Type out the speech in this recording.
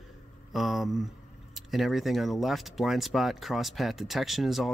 And everything on the left, blind spot, cross path detection is all